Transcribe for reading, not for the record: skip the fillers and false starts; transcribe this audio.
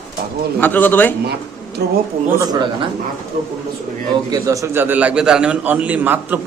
পাগল। মাত্র কত ভাই? মাত্র 1500 টাকা না? মাত্র 1500 টাকা। ওকে দর্শক, যাদের লাগবে তারা নেবেন অনলি মাত্র।